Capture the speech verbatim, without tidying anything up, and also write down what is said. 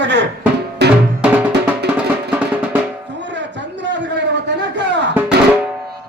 ಸೂರ್ಯ ಚಂದ್ರಾದಿಗಳಿರುವ ತನಕ.